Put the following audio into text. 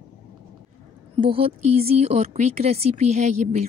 बहुत इजी और quick recipe है ये।